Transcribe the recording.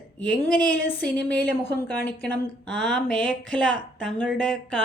എങ്ങനെയും സിനിമയിലെ മുഖം കാണിക്കണം, ആ മേഖല തങ്ങളുടെ.